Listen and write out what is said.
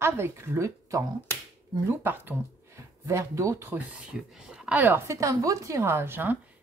Avec le temps, nous partons vers d'autres cieux. Alors, c'est un beau tirage, hein.